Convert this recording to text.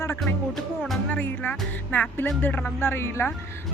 നടക്കണം, എങ്ങോട്ട് പോകണം എന്നറിയില്ല, മാപ്പിൽ എന്തിടണം എന്നറിയില്ല.